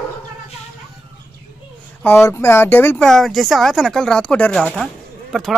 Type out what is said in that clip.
और डेविल जैसे आया था ना कल रात को डर रहा था, पर थोड़ा।